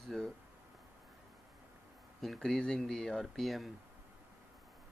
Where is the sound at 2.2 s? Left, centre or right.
Centre.